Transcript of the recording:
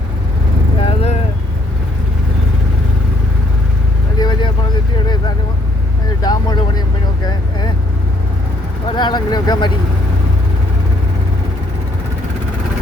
അത് വലിയ വലിയ പ്രോജക്റ്റുകൾ ചെയ്താലും ഡാമുകൾ പണിയുമ്പോഴൊക്കെ ഒരാളെങ്കിലുമൊക്കെ മരിക്കും.